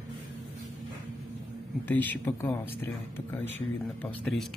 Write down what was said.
Это еще пока Австрия, пока еще видно по австрийским.